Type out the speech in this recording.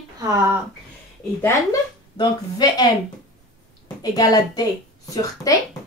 ها إذا donc VM égale D sur T.